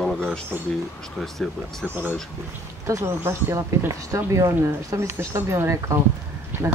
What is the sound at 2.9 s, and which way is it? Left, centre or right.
Speech, right.